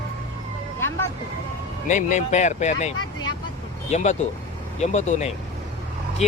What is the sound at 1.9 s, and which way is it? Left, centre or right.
Speech, left.